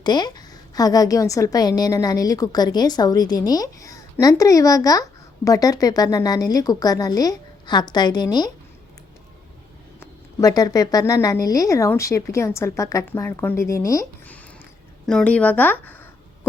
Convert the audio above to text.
ಹಾಗಾಗಿ ಒಂದು ಸ್ವಲ್ಪ ಎಣ್ಣೆಯನ್ನು ನಾನಿಲ್ಲಿ ಕುಕ್ಕರ್ಗೆ ಸವರಿದ್ದೀನಿ. ನಂತರ ಇವಾಗ ಬಟರ್ ಪೇಪರ್ನ ನಾನಿಲ್ಲಿ ಕುಕ್ಕರ್ನಲ್ಲಿ ಹಾಕ್ತಾಯಿದ್ದೀನಿ. ಬಟರ್ ಪೇಪರ್ನ ನಾನಿಲ್ಲಿ ರೌಂಡ್ ಶೇಪ್ಗೆ ಒಂದು ಸ್ವಲ್ಪ ಕಟ್ ಮಾಡ್ಕೊಂಡಿದ್ದೀನಿ. ನೋಡಿ, ಇವಾಗ.